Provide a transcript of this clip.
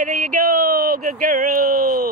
There you go, good girl.